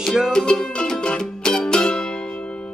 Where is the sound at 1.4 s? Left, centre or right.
Centre.